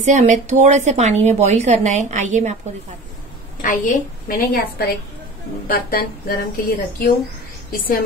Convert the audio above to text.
इसे हमें थोड़े से पानी में बॉईल करना है। आइए मैं आपको दिखाती हूँ। आइए, मैंने गैस पर एक बर्तन गरम के लिए रखी हूँ। इसमें।